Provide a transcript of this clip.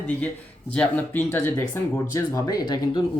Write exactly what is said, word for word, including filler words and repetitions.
দিকে যে আপনার প্রিন্টটা যে দেখছেন গর্জিয়াস ভাবে, এটা কিন্তু।